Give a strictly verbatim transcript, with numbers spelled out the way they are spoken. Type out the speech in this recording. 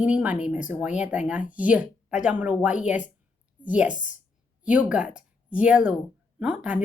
မှာနေမယ်ဆို Y ရဲ့အသံက y ဒါကြောင့်မလို့ yes yes yogurt yellow နော်ဒါမျိုး။